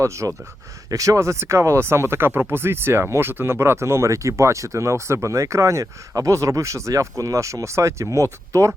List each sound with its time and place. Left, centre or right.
0.0 s speech: right